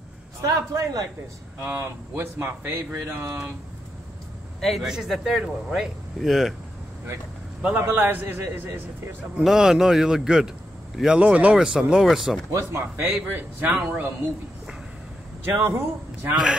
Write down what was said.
Stop playing like this. What's my favorite? Hey, this is the third one, right? Yeah. Bala Bala, is it here somewhere? No, you look good. Yeah, lower some, lower some. What's my favorite genre of movies? John who? Genre.